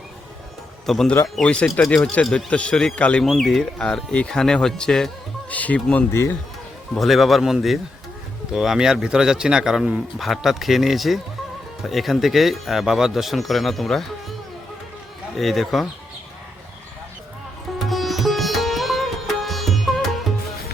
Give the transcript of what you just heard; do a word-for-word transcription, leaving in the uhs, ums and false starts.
তো বন্ধুরা, ওই সাইডটা দিয়ে হচ্ছে দৈত্যেশ্বরী কালী মন্দির, আর এইখানে হচ্ছে শিব মন্দির, ভোলে বাবার মন্দির। তো আমি আর ভিতরে যাচ্ছি না, কারণ ভাত টাত খেয়ে নিয়েছি। তো এখান থেকেই বাবার দর্শন করে না তোমরা। এই দেখো।